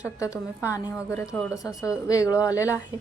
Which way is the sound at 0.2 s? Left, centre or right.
Centre.